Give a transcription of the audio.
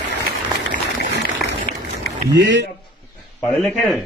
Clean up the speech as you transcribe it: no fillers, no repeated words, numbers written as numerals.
ये पढ़े लिखे हैं।